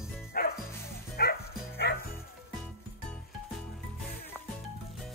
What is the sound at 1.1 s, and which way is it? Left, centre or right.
Music, left.